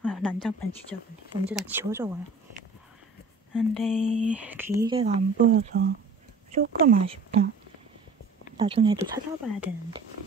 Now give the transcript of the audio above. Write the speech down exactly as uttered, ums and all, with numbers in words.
아유, 난장판 지저분해. 언제 다 지워져 버려. 근데 귀이개가 안 보여서 조금 아쉽다. 나중에도 찾아봐야 되는데.